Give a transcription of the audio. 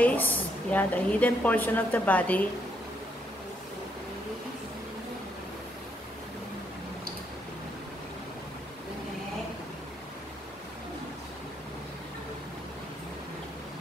Face, yeah, the hidden portion of the body. The neck.